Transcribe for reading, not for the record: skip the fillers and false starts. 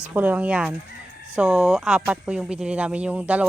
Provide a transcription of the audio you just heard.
Po lang yan. So, apat po yung binili namin. Yung dalawa.